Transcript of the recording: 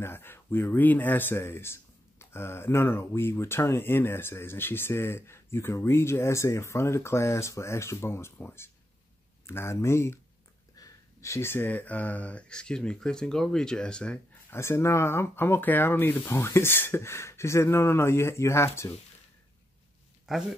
Not. We were reading essays. No. We were turning in essays. And she said, you can read your essay in front of the class for extra bonus points. Not me. She said, excuse me, Clifton, go read your essay. I said, no, I'm okay. I don't need the points. She said, no, you have to. I said,